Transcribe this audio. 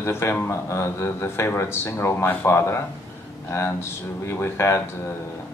The favorite singer of my father, and we had.